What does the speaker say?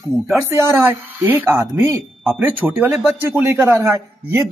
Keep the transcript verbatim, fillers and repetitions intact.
Scooter से आ रहा है, एक आदमी अपने छोटे वाले बच्चे को लेकर आ रहा है। ये।